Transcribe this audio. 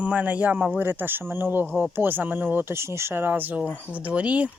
У мене яма вирита ще минулого, позаминулого, точніше, разу в дворі.